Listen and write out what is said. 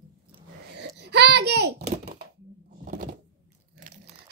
Huggy!